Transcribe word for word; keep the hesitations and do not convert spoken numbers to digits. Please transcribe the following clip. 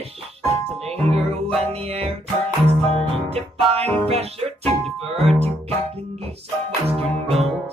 To linger when the air turns cold, defying pressure to defer to cackling geese and western gulls.